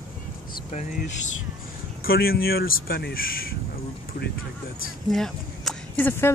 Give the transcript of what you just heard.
Spanish, colonial Spanish, I would put it like that. Yeah. It's a